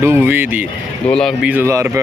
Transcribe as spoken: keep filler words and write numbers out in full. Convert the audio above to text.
दो वी दी दो लाख बीस हज़ार रुपये।